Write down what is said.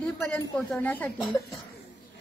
पर्यंत पोहोचवण्यासाठी.